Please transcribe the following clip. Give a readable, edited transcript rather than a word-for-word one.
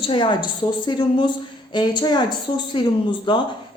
Çay ağacı sos serumumuz. Çay ağacı sos serumumuzda.